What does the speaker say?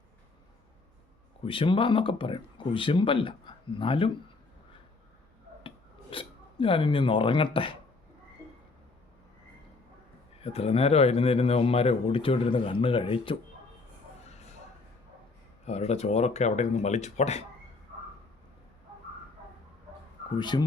കുശുമ്പാന്നൊക്കെ പറയും, കുശുമ്പല്ല, എന്നാലും ഞാനിനി ഒന്ന് ഉറങ്ങട്ടെ. എത്ര നേരമായിരുന്നിരുന്ന് അവന്മാരെ ഓടിച്ചോണ്ടിരുന്ന് കണ്ണ് കഴിച്ചു. അവരുടെ ചോറൊക്കെ അവിടെ ഇരുന്ന് വലിച്ചു പോട്ടെ. കുശുമ്പ.